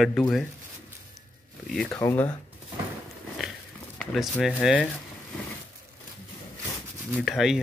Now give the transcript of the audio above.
लड्डू है तो ये खाऊंगा। और इसमें है मिठाई।